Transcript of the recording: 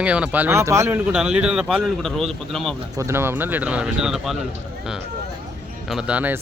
ఏమైనా పాలు? పాలు పిండుకుంటాను, లీటర్న్నర పాలు పిండుకుంటాను రోజు పొద్దున మాపున. పొద్దున మాపున లీటర్. లీటర్న్నర పాలు పిండుకుంటా. ఏమన్నా దానా?